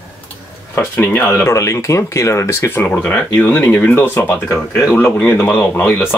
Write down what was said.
First நீங்கள் அதில் லிங்க்கையும் கீழே டிஸ்கிரிப்ஷனில் கொடுக்குறேன். இது வந்து நீங்கள் விண்டோஸில் பார்த்துக்கிறதுக்கு உள்ளே போனீங்க இந்த மாதிரி தான் ஓப்பன் ஆகும். இல்லை.